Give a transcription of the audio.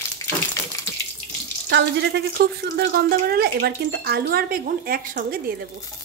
কালো জিরে থেকে খুব সুন্দর গন্ধ বেরোলে এবার কিন্তু আলু আর বেগুন একসঙ্গে দিয়ে দেবো।